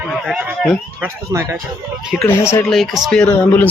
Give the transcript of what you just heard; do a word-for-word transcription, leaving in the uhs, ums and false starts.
हं? रस्ताच नाही, काय करणार? इकडे ह्या साईडला एक स्पेअर ॲम्ब्युलन्स.